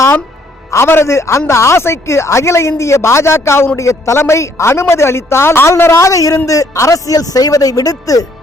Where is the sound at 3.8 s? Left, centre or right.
Left.